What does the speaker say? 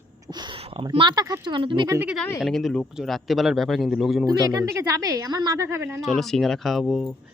উফ, আমার মাথা খাচ্ছ কেন তুমি? এখান থেকে যাবে? এখানে কিন্তু লোক, রাত্রেবেলার ব্যাপার কিন্তু লোকজন উল্টো তুমি এখান থেকে যাবে? আমার মাথা খাবে না। চলো সিঙ্গারা খাওয়াবো।